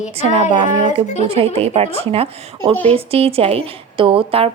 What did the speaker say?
না বা আমি ওকে বোঝাইতেই পারছি না, ওর পেস্টই চাই। তো তার।